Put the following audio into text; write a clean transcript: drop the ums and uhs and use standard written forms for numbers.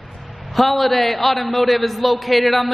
Holiday Automotive is located on the